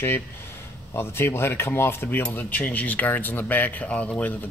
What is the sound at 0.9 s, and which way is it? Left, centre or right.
Speech, left.